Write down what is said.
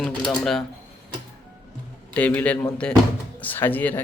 গুলো আমরা টেবিলের মধ্যে সাজিয়ে রাখি।